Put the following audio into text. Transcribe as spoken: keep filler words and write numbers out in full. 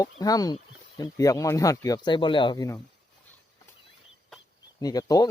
ห้ำจนเปียกมันยอดเกือบใส่บ่แล้วครับพี่น้อง นี่ก็ตก